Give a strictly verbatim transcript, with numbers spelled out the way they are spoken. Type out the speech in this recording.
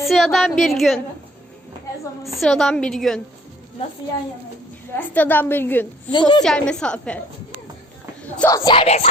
Sıradan bir gün. Sıradan bir gün. Nasıl yan yana? Sıradan bir gün. Sosyal mesafe. Sosyal mesafe.